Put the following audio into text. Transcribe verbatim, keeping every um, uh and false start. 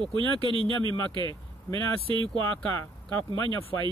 Ko koɲa kɛ ni ɲa min ma kɛ, n bɛna se i kɔ a kan ka kuma ɲɛfɔ a ye.